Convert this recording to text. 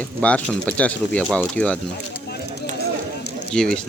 1250 રૂપિયા ભાવ થયો આજનો. G20.